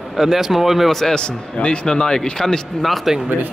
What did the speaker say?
Erstmal wollen wir was essen, nicht nur Nike. Ich kann nicht nachdenken, wenn ich...